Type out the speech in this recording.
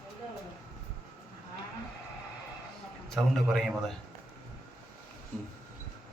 சவுண்டை குறைங்க முத.